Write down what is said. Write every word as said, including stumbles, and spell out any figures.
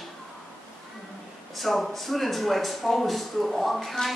So students who are exposed to all kinds.